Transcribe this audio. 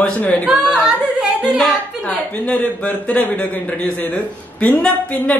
വേണ്ടി കൊണ്ടുപോയത്. പിന്നെ ഒരു ബർത്ത്ഡേ വീഡിയോ ഒക്കെ ഇൻട്രൊഡ്യൂസ് ചെയ്തു. പിന്നെ.